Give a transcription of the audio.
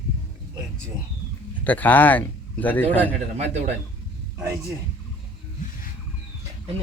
এই যে। একটা খান জারি খান। দৌড়ান, হেঁটে মাঝ দৌড়ান। এই যে।